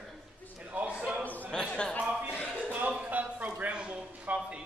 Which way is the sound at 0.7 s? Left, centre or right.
Right.